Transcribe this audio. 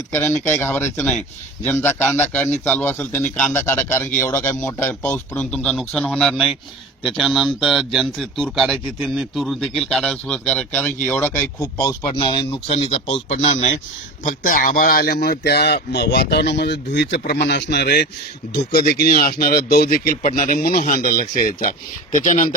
शेतकऱ्यांनी काही घाबरायचं नाही. ज्यांचा कांदा काढणी चालू असेल त्यांनी कांदा काढा, कारण की एवढा काही मोठा पाऊस पडून तुमचं नुकसान होणार नाही. त्याच्यानंतर ज्यांचे तूर काढायचे त्यांनी तूर देखील काढायला सुरुवात करा, कारण की एवढा काही खूप पाऊस पडणार नाही, नुकसानीचा पाऊस पडणार नाही. फक्त आभाळ आल्यामुळे त्या वातावरणामध्ये धुळीचं प्रमाण असणार आहे, धुकं देखील असणार आहे, दव देखील पडणार आहे, म्हणून हा अंदाज लक्षात घ्यायचा. त्याच्यानंतर.